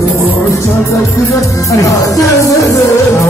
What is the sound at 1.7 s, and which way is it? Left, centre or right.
Music, left.